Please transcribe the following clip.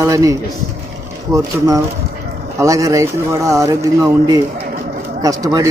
కోరుతున్నారు. అలాగే రైతులు కూడా ఆరోగ్యంగా ఉండి కష్టపడి.